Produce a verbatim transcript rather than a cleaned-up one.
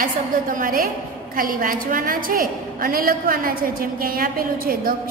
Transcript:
આ શબ્દો તમારે ખાલી વાંચવાના છે અને લખવાના છે. જેમ કે અહીંયા આપેલું છે.